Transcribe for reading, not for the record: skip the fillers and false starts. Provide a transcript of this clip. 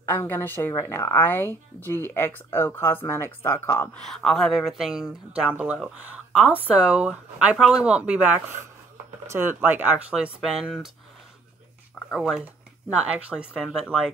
I'm going to show you right now. igxocosmetics.com. I'll have everything down below. Also, I probably won't be back to like actually spend, or what, not actually spend, but like